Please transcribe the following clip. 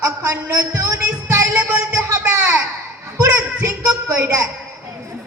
এখন নতুন স্টাইলে বলতে হবে, পুরো ঝিঙ্কুক কইরা।